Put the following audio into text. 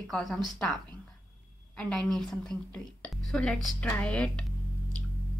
Because I'm starving and I need something to eat. So let's try it.